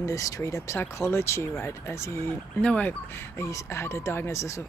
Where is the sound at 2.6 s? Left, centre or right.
Centre.